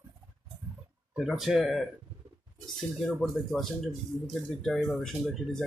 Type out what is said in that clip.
এটা হচ্ছে সিল্কের উপর দেখতে পাচ্ছেন যে বুকের দিকটা এইভাবে সুন্দর একটি ডিজাইন।